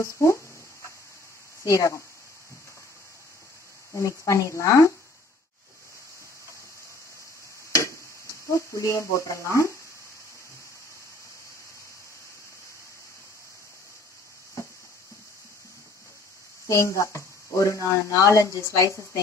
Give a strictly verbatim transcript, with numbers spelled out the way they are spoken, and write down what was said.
Spoon சீரகம் mix பண்ணிடலாம். இப்போ புளியும் போட்டுடலாம். தேங்காய் ஒரு நாலஞ்சு ஸ்லைசஸ்.